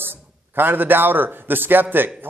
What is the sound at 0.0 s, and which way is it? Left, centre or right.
A man's voice, right.